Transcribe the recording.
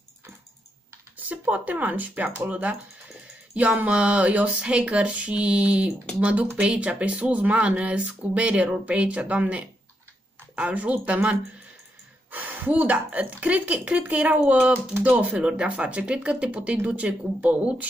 Se poate, man, și pe acolo, da? Eu sunt hacker și mă duc pe aici, pe sus, man, cu barrier pe aici, Doamne, ajută, man. Da, cred că erau două feluri de a face. Cred că te puteai duce cu boat.